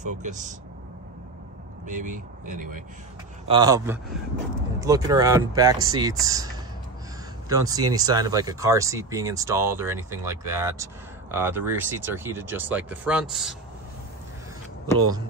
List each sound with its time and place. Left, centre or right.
0.0 s speech: right
1.9 s speech: right
3.4 s speech: centre